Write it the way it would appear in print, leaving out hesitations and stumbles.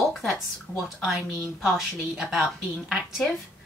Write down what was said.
That's what I mean partially about being active.